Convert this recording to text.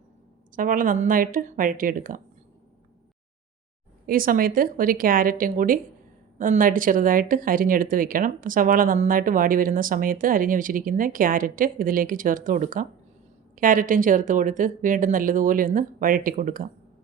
സവാള നന്നായിട്ട് വഴറ്റിയെടുക്കാം. ഈ സമയത്ത് ഒരു ക്യാരറ്റും കൂടി നന്നായിട്ട് ചെറുതായിട്ട് അരിഞ്ഞെടുത്ത് വെക്കണം. അപ്പോൾ സവാള നന്നായിട്ട് വാടി വരുന്ന സമയത്ത് അരിഞ്ഞു വെച്ചിരിക്കുന്ന ക്യാരറ്റ് ഇതിലേക്ക് ചേർത്ത് കൊടുക്കാം. ക്യാരറ്റും ചേർത്ത് കൊടുത്ത് വീണ്ടും നല്ലതുപോലെ ഒന്ന് വഴറ്റി കൊടുക്കാം.